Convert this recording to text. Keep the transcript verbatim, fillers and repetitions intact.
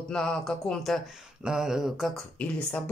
На каком-то, как или событии.